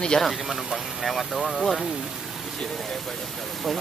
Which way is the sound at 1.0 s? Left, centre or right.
Centre.